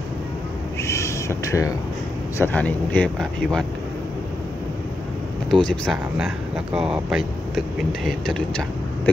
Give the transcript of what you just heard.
Shuttle สถานีกรุงเทพอภิวัฒน์ ประตู 13 นะ แล้วก็ไปตึกวินเทจจตุจักรตึก